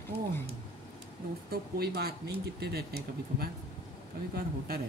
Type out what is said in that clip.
ओह दोस्तों कोई बात नहीं, गिरते रहते हैं कभी कभार, कभी कभार होता रहता है।